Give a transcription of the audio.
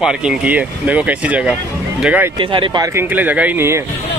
Parking की है, देखो कैसी जगह, जगह इतनी सारी पार्किंग के लिए जगह ही नहीं है।